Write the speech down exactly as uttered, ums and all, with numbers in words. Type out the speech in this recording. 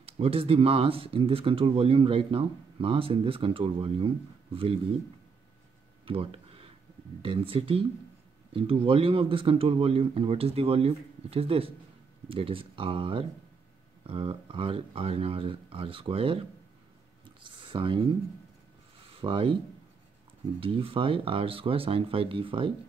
What is the mass in this control volume right now? Mass in this control volume will be what? Density into volume of this control volume. And what is the volume? It is this, that is R, uh, R, R and R, R square sine phi d phi, R square sine phi d phi.